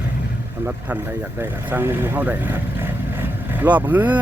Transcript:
สำหรับท่านใดอยากได้ก็สั่งอยู่เฮาได้นะครับ รอบเฮื